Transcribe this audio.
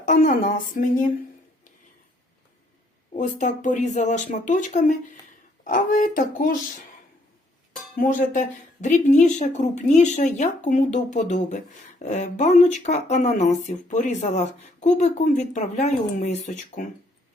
Ананас мені. Ось так порізала шматочками, а ви також можете дрібніше, крупніше, як кому до вподоби. Баночка ананасів порізала кубиком, відправляю у мисочку.